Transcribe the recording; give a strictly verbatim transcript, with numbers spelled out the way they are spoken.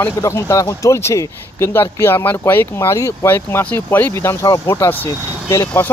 অনেক রকম তারা এখন চলছে, কিন্তু আর কি আমার কয়েক মারই কয়েক মাসের পরেই বিধানসভা ভোট আসছে, তাহলে কষা।